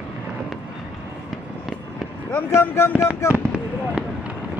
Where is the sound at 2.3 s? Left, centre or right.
Left.